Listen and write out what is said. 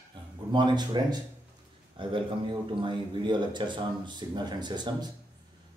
Good morning, students. I welcome you to my video lectures on signals and systems.